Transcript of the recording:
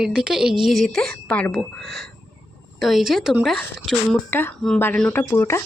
দিকে এগিয়ে যেতে পারবো। তো এই যে তোমরা চুরমুরটা বানানোটা পুরোটা।